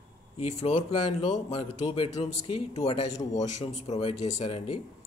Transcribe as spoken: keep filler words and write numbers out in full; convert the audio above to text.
ఈ ఫ్లోర్ ప్లాన్లో మనకు two బెడ్రూమ్స్కి two attached washrooms provide చేశారండి.